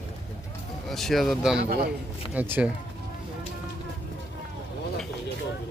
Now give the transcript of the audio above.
80,000 দাম দেবো। আচ্ছা।